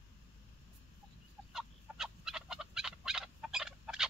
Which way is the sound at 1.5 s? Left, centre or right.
Centre.